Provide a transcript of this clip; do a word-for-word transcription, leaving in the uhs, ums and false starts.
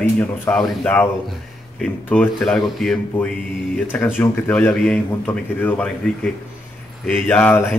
Nos ha brindado en todo este largo tiempo, y esta canción Que te vaya bien junto a mi querido Omar Enrique, eh, ya la gente